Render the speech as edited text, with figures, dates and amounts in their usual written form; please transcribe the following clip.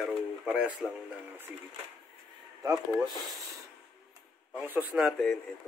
Pero parehas lang na seaweed. Tapos, pang sauce natin, ito.